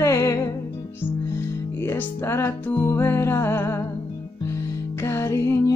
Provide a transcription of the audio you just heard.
Y estar a tu vera, cariño.